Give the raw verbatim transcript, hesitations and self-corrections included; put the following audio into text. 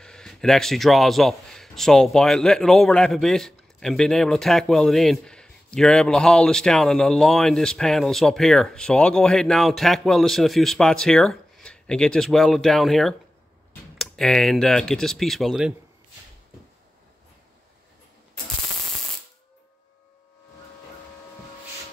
It actually draws up. So by letting it overlap a bit and being able to tack weld it in, you're able to haul this down and align this panels up here. So I'll go ahead now and tack weld this in a few spots here and get this welded down here and uh, get this piece welded in.